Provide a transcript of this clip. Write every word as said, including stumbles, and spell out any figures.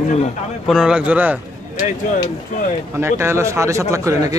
পনেরো লাখ জোড়া, মানে একটা হলো সাড়ে সাত লাখ করে নাকি?